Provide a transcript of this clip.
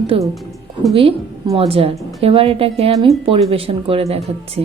কিন্তু খুবই মজার। এবার এটাকে আমি পরিবেশন করে দেখাচ্ছি।